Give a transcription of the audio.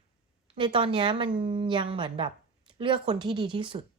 ในตอนนี้มันยังเหมือนแบบเลือกคนที่ดีที่สุด